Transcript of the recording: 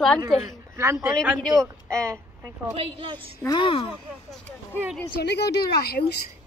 Plant it. Plant it. Only we can do it. Wait, lads. No. Here it is. Wanna go do that house?